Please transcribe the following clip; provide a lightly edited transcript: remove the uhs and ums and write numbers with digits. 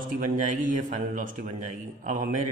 बन जाएगी, ये फाइनल वेलोसिटी बन जाएगी। अब हमें।